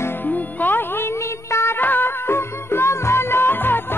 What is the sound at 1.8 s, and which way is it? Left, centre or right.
Music, left.